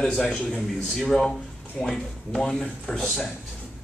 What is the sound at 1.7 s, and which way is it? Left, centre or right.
A man's voice, centre.